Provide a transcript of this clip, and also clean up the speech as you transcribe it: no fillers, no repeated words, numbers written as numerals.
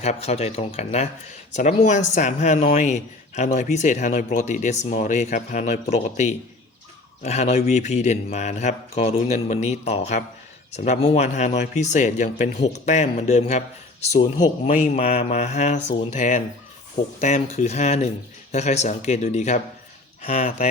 ครับเข้าใจตรงกันนะสำหรับเมื่อวาน3ฮานอยฮานอยพิเศษฮานอยปกติเดสมอเร่ครับฮานอยปกติ ฮานอย VIP เด่นมานะครับก็รุ้นเงินวันนี้ต่อครับสำหรับเมื่อวานฮานอยพิเศษยังเป็น 6 แต้มเหมือนเดิมครับ06 ไม่มามา 50 แทน 6 แต้มคือ 51 ถ้าใครสังเกตดูดีครับ 5 แต้ม